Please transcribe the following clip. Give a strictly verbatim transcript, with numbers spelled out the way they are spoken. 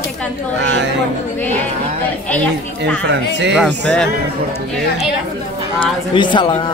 Se cantó en portugués. Ella sí En, en francés. Francés. En portugués. Ella sí sabe. Y salada.